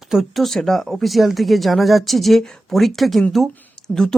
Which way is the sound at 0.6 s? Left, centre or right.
Centre.